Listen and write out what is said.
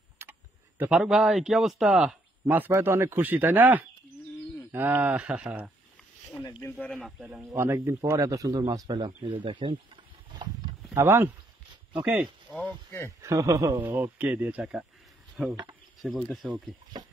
তো ফারুক ভাই, কি অবস্থা? মাছ পায় তো অনেক খুশি, তাই না? অনেকদিন পরে মাছ পেলাম। অনেকদিন পর এত সুন্দর মাছ পেলাম। এই যে দেখেন। আবাং ওকে ওকে ওকে দিয়ে চাকা, সে বলতেছে ওকে।